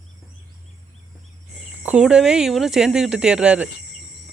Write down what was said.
கூடவே இவரும் சேர்ந்துக்கிட்டு தேடுறாரு.